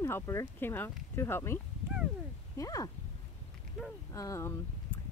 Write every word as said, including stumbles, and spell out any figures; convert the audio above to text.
Helper came out to help me. Yeah. Um,